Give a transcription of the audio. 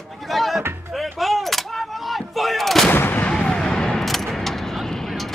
Stand by! Fire!